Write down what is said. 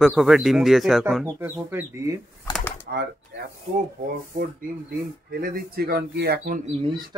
খোপে ডিম দিয়েছে এখন, খোপে খোপে ডিম। আর এত বড় ডিম, ডিম ফেলে দিচ্ছি কারণ কি এখন নিচটা।